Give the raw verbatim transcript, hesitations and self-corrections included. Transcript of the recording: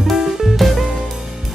(no speech)